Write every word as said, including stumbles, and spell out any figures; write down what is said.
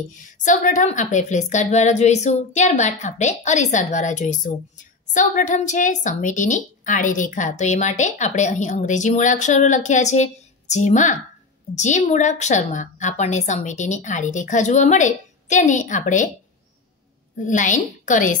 સૌપ્રથમ આપણે ફ્લેશકાર્ડ દ્વારા જોઈશું, ત્યારબાદ આપણે અરીસા દ્વારા જોઈશું. સૌપ્રથમ છે સમમિતિની આડી રેખા. તો એ માટે આપણે અહીં અંગ્રેજી મૂળાક્ષરો લખ્યા છે, જેમાં જે મૂળાક્ષરમાં આપણને સમમિતિની આડી રેખા જોવા મળે તેને આપણે લાઈન કરીશું.